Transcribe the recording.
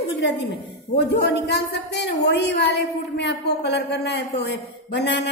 गुजराती में, वो जो निकाल सकते हैं ना वही वाले फ्रूट में आपको कलर करना है। तो बनाना।